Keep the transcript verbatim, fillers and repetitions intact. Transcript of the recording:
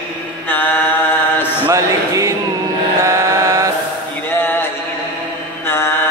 الناس. ملك الناس. إله الناس.